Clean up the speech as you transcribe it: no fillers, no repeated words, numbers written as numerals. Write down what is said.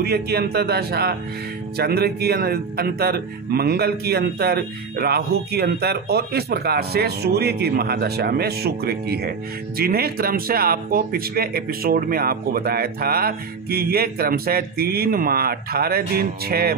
सूर्य की अंतर्दशा, चंद्र की अंतर, मंगल की अंतर, राहु की अंतर और इस प्रकार से सूर्य की महादशा में शुक्र की है, जिन्हें क्रम से आपको पिछले एपिसोड में आपको बताया था कि ये क्रम से 3 माह 18 दिन, 6